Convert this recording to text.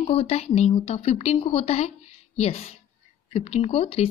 को होता है? नहीं होता। 15 को होता है? यस, 15 को।